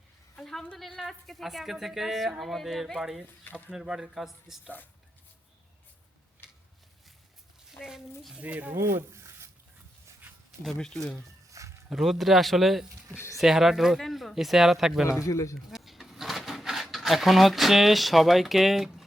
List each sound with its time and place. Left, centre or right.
0.3 s a sound: centre
0.8 s speech: centre
7.8 s a woman's voice: centre
8.4 s speech: right
8.7 s speech: right
10.8 s speech: centre
11.6 s a sound: right
11.9 s speech: centre
15.3 s speech: left
15.7 s goat: centre
16.8 s speech: centre